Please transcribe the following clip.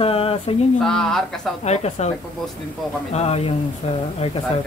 Sa inyo yung Sa Arca South po. Arca South. Nagpo-post din po kami. Yung sa Arca South.